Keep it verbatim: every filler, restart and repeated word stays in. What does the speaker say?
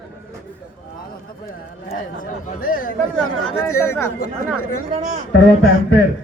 తర్వాత ఎంపైర్.